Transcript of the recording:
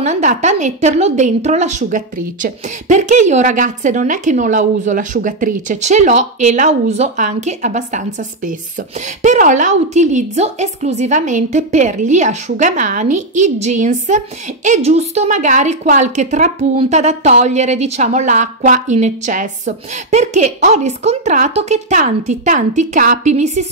Andata a metterlo dentro l'asciugatrice, perché io, ragazze, non è che non la uso l'asciugatrice, ce l'ho e la uso anche abbastanza spesso, però la utilizzo esclusivamente per gli asciugamani, i jeans e giusto magari qualche trapunta da togliere, diciamo l'acqua in eccesso, perché ho riscontrato che tanti tanti capi mi si